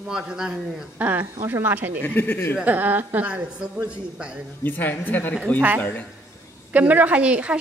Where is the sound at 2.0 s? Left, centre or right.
Left.